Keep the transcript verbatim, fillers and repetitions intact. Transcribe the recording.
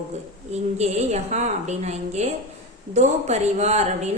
இங்கே, யஹா அப்படின்னா இங்கே, தோ பரிவார் அப்படின்னா.